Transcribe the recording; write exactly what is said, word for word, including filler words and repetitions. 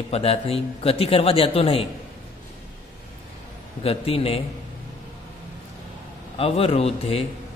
પદાર્થની ગતિ કરવા દેતો નહીં, ગતિને અવરોધે.